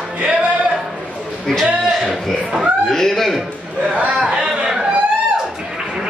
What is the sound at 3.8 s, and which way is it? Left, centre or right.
Speech, right.